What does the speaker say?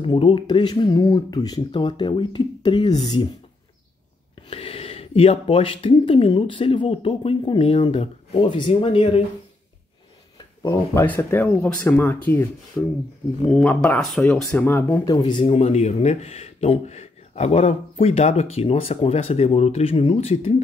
Demorou 3 minutos, então até 8h13. E após 30 minutos ele voltou com a encomenda. Pô, vizinho maneiro, hein? Pô, parece até o Alcemar aqui. Um abraço aí, Alcemar. É bom ter um vizinho maneiro, né? Então, agora, cuidado aqui. Nossa conversa demorou 3 minutos e 30